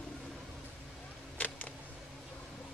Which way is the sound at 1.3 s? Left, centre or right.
Left.